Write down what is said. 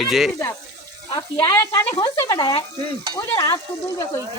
যে। কি আর কানে হইছে বেটা, ওইটার হাত তো দুইবে কই।